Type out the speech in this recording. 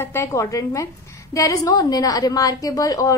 सकता है क्वाड्रेंट में। There is no remarkable और।